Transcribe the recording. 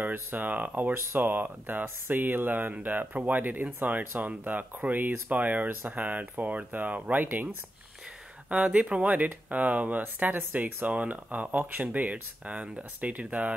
Oversaw the sale and provided insights on the craze buyers had for the writings. They provided statistics on auction bids and stated that